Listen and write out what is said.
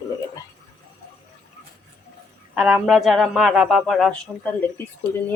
গেলে। আর আমরা যারা মারা বাবারা সন্তানদেরকে স্কুলে নিয়ে।